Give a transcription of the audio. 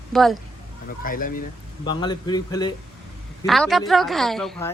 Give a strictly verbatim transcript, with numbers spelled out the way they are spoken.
বল। খাইলামই না। বাঙালি ফিরে ফেলে আলকাতরাও খায়।